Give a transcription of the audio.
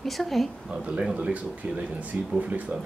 It's okay. The length of the legs okay. You can see both legs are.